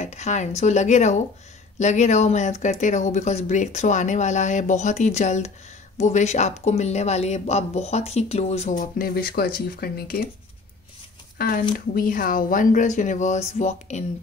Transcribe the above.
At hand. So लगे रहो, लगे रहो, मेहनत करते रहो, because break through आने वाला है बहुत ही जल्द। वो विश आपको मिलने वाली है, आप बहुत ही क्लोज हो अपने विश को अचीव करने के। And we have wondrous universe, walk in।